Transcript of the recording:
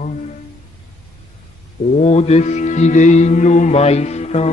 O deschide-i, nu mai sta.